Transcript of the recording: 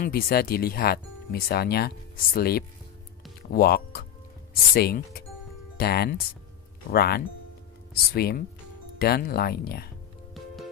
Bisa dilihat, misalnya sleep, walk, sing, dance, run, swim, dan lainnya.